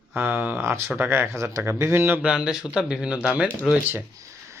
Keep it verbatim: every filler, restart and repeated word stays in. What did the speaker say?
আটশো টাকা, এক হাজার টাকা। বিভিন্ন ব্র্যান্ডের সুতা বিভিন্ন দামের রয়েছে।